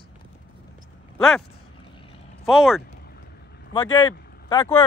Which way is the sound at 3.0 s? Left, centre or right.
Left.